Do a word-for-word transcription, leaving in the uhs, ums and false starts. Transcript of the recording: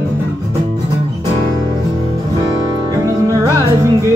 You're mesmerizing.